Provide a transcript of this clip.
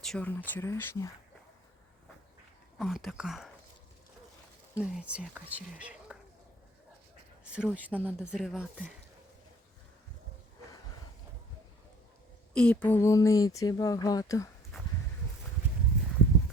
Чорна черешня. О, така. Дивіться, яка черешенька. Срочно треба зривати. І полуниці багато.